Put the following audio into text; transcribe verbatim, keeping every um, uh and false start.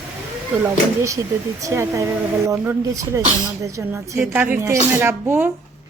তো লবণ দিয়ে সিদ্ধ দিচ্ছি। আর তাই বাবা লন্ডন গেছিলো, এই জন্য ওদের জন্য যে তাবিব তেমের আব্বু।